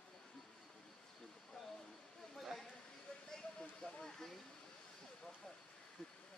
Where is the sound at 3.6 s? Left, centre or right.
Left.